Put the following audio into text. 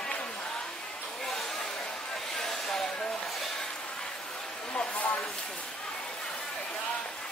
หมดเมื่อวานลืมซื้อ